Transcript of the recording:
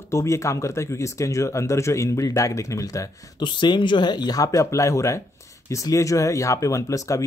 तो भी ये काम करता है, क्योंकि इसके अंदर जो इनबिल्ट डैक देखने मिलता है। तो सेम जो है यहाँ पे अप्लाई हो रहा है, इसलिए जो है यहाँ पे OnePlus का भी।